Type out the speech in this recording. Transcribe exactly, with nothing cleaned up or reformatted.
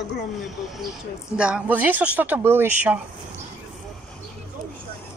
Огромный был, получается. Да, вот здесь вот что-то было еще.